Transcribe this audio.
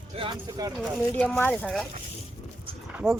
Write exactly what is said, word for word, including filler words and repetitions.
Medium माल आहे सगळा, बघू.